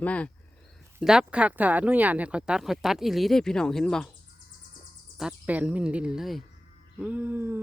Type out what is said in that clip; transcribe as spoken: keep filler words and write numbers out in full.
มา ดับคักถ้าอนุญาตให้ข่อยตัดข่อยตัดอีหลีได้พี่น้องเห็นบ่ ตัดแปลนมินลินเลย อืม